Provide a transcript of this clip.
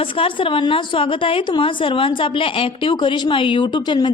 नमस्कार सर्वांना, स्वागत आहे तुम्हा सर्वांचं आपल्या ॲक्टिव्ह करिश्मा यूट्यूब चॅनलमध्ये.